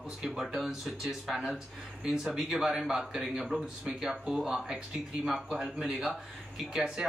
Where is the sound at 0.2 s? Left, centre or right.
Centre.